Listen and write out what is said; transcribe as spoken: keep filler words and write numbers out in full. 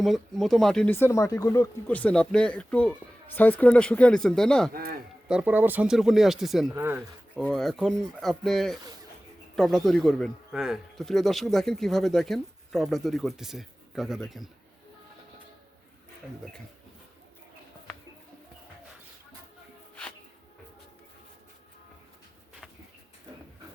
মতো মাটি নিছেন, মাটিগুলো কি করছেন আপনি? একটু সাইজ করে না শুকিয়ে নিছেন, তাই না? হ্যাঁ। তারপর আবার সঞ্চের উপর নিয়ে আসতেছেন। হ্যাঁ। ও, এখন আপনি টবটা তৈরি করবেন। হ্যাঁ। তো প্রিয় দর্শক দেখেন কিভাবে দেখেন টবটা তৈরি করতেছে কাকা, দেখেন, এই দেখেন।